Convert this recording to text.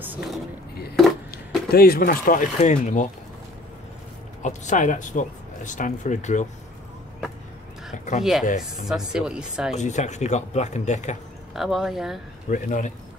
Yeah. These, when I started cleaning them up, I'd say that's not a stand for a drill. That clamps there. Yes, I see what you're saying. Because it's actually got Black & Decker. Oh, yeah. Written on it.